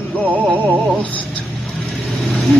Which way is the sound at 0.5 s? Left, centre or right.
Right.